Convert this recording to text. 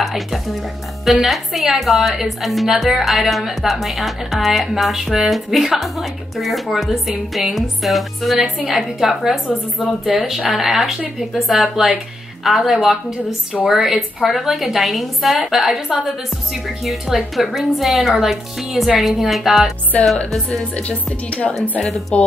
I definitely recommend. The next thing I got is another item that my aunt and I matched with. We got like 3 or 4 of the same things. So the next thing I picked out for us was this little dish, and I actually picked this up like as I walked into the store. It's part of like a dining set, but I just thought that this was super cute to like put rings in or like keys or anything like that. So this is just the detail inside of the bowl.